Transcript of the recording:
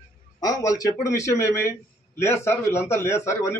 వాళ్ళు చెప్పడం విషయం ఏమి లేదు సార్, వీళ్ళంతా లేదు సార్, ఇవన్నీ.